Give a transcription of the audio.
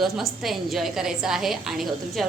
मस्त एन्जॉय करायचा आहे. आणि हो, तुमच्या.